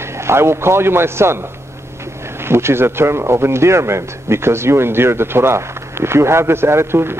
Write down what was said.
I will call you my son, which is a term of endearment, because you endeared the Torah. If you have this attitude,